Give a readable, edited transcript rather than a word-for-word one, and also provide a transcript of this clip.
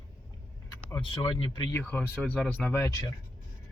От сьогодні приїхав, сьогодні зараз на вечір.